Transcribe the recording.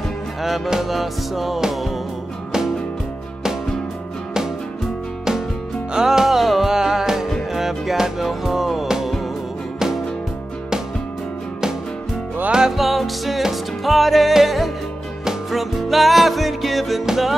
I'm a lost soul. Oh, I've got no hope. Well, I've long since departed from life and given love.